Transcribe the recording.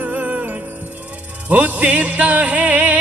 वो देता है।